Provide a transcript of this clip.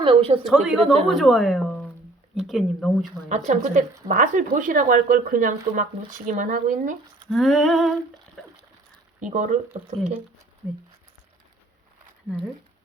저도 오셨을 때 이거 너무 그랬잖아요. 좋아해요. 이깨님 너무 좋아해요. 진짜. 아 참 그때 맛을 보시라고 할 걸 그냥 또 막 묻히기만 하고 있네. 아, 이거를 어떻게? 네. 하나를.